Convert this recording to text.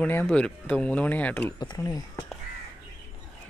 മണിയാകുമ്പോൾ വരും. ഇപ്പോൾ 3 മണിയായിട്ടുള്ളൂ. എത്ര മണിയായി?